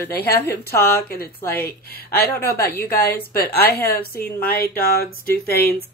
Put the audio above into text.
They have him talk, and it's like, I don't know about you guys, but I have seen my dogs do things.